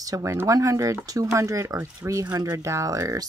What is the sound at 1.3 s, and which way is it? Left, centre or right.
Speech, right.